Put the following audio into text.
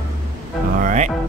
Alright.